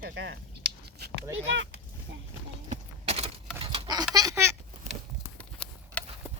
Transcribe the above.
กาก้า ตัวเล็กไหม